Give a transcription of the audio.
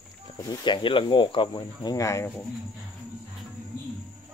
แล้วก็มีแกงเห็ดละโงกครับ มื้อนี้ง่ายๆ ครับผม